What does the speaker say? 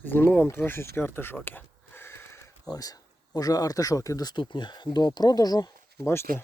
Зніму вам трошечки артишоки. Ось. Уже артишоки доступні до продажу. Бачите,